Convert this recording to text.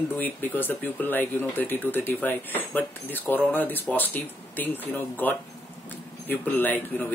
Do it because the people like 32, 35, but this corona, this positive thing, got people like.